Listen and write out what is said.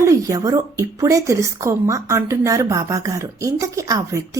ఎవరో ఇప్పుడే తెలుసుకోమ్మా అంటున్నారు బాబాగారు. ఇంతకీ ఆ వ్యక్తి